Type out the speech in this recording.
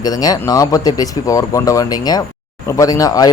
இருக்குதுங்க. 48 HP power கொண்ட வண்டிங்க. பார்த்தீங்கன்னா ஆயில்.